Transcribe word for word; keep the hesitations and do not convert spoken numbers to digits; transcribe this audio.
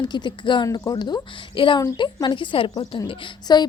మనకి థిక్గా ఉండకూడదు, ఇలా ఉంటే మనకి సరిపోతుంది. సో.